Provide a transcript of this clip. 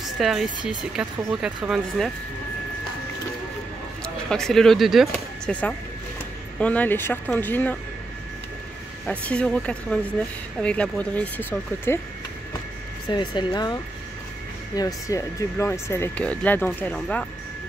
Poster ici, c'est 4,99 €. Je crois que c'est le lot de deux, c'est ça. On a les shorts en jean à 6,99 € avec la broderie ici sur le côté. Vous avez celle-là. Il y a aussi du blanc ici avec de la dentelle en bas.